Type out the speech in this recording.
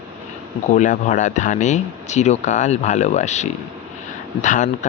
গোলা ভরা ধানে চিরকাল ভালোবাসি। ধান।